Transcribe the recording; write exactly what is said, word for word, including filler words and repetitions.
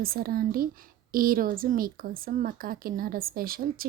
చూసారా అండి, ఈరోజు మీకోసం మా కాకినాడ స్పెషల్.